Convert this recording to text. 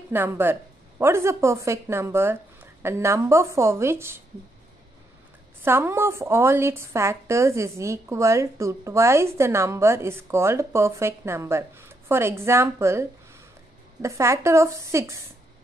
Number. What is a perfect number? A number for which sum of all its factors is equal to twice the number is called perfect number. For example, the factor of 6.